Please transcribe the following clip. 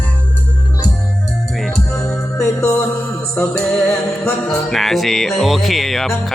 นี่ น่าสิโอเคอยู่ครับ